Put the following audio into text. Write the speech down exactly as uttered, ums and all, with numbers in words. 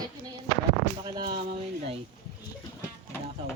Punta kila Mama Inday. Kaya sa